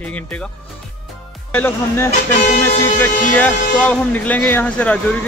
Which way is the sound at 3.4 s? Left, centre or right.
Centre.